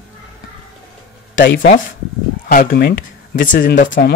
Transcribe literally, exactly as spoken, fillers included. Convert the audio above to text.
Type of argument which is in the form